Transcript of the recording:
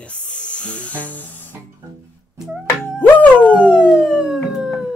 です。